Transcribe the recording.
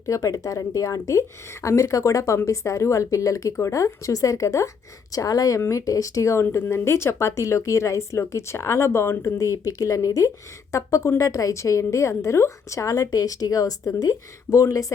పెడతారండి aunty. America కూడా పంపిస్తారు వాళ్ళ పిల్లలకి కూడా. చూశారు కదా, చాలా యమ్మీ టేస్టీగా ఉంటుందండి. చపాతీలోకి రైస్లోకి చాలా బాగుంటుంది ఈ పికిల్ అనేది. తప్పకుండా ట్రై చేయండి అందరూ, చాలా టేస్టీగా వస్తుంది. బోన్లెస్.